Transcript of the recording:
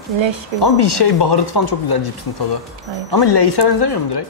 Leş gibi. Ama bir şey, baharatı falan çok güzel cipsin tadı. Hayır. Ama Lay's'e benzemiyor mu direkt?